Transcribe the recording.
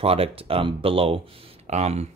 product below.